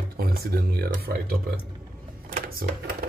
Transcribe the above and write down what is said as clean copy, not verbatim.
I want to see the new you fry it up. Eh? So.